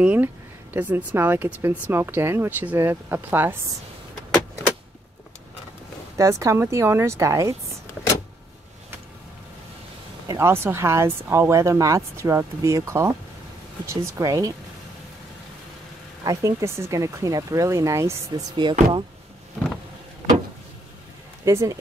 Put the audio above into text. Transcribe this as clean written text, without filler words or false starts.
Doesn't smell like it's been smoked in, which is a plus. Does come with the owner's guides. It also has all-weather mats throughout the vehicle, which is great. I think this is going to clean up really nice, this vehicle. It is an